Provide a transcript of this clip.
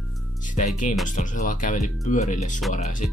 Sitä ei kiinnostanut, se vaan käveli pyörille suoraan ja sitten.